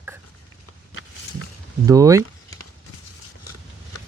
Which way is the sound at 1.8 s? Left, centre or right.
Centre.